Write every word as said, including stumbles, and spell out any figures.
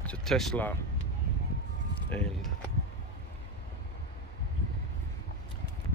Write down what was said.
It's a Tesla, and.